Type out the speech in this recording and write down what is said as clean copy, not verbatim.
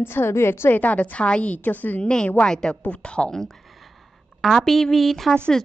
策略最大的差异就是内外的不同。RBV 它是。